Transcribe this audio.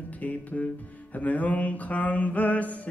Paper, have my own conversation.